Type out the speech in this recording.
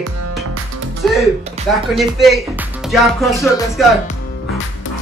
2, back on your feet. Jab, cross hook, let's go.